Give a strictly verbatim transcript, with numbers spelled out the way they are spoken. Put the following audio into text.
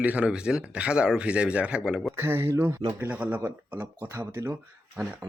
চুলিখনো vigil দেখা যায় আৰু ভিজাই ভিজাই থাকিব লাগিব। খাই আহিলোঁ, লগবিলাকৰ লগত অলপ কথা পাতিলোঁ মানে।